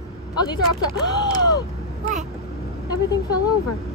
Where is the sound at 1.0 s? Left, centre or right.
Centre.